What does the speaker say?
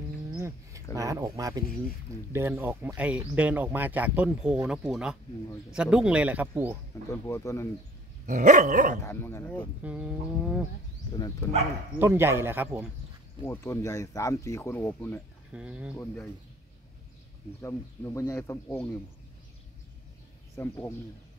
ก็เลย ปาดออกมาเป็น เดินออกมาจากต้นโพเนาะปู่เนาะ สะดุ้งเลยแหละครับปู่ มันต้นโพต้นนั้น อาถรรพ์เหมือนกันนะต้น ต้นนั้นต้นนั้น ต้นใหญ่แหละครับผม โอ้ ต้นใหญ่ สามสี่คนโอบนู่นแหละ ต้นใหญ่ ซ้ำหนึ่งเป็นใหญ่ซ้ำองค์นี่ ซ้ำองค์นี่